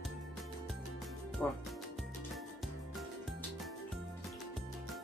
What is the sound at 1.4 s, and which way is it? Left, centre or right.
Speech, centre.